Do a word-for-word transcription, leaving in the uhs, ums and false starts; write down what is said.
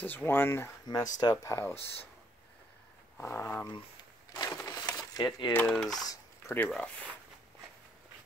This is one messed up house. Um, it is pretty rough.